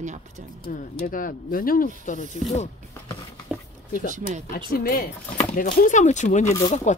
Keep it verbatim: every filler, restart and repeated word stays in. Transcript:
아프잖아. 응, 내가 면역력도 떨어지고. 그래서 조심해야 돼. 아침에 내가 홍삼을 주머니에 넣어갖고.